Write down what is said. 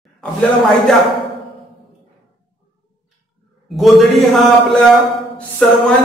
आपल्याला माहिती आहे, गोधडी हा आपला सर्वांच्या.